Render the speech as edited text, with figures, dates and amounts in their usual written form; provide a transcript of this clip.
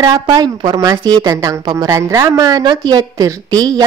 Beberapa informasi tentang pemeran drama Not Yet 30.